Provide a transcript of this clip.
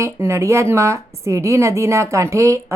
નડિયાદમાં શેઢી નદીના કાંઠે.